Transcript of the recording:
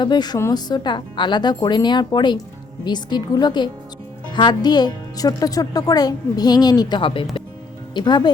এভাবে সমস্তটা আলাদা করে নেওয়ার পরেই বিস্কিটগুলোকে হাত দিয়ে ছোট্ট ছোট্ট করে ভেঙে নিতে হবে। এভাবে।